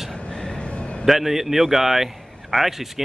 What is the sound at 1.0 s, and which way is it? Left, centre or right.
Speech, centre.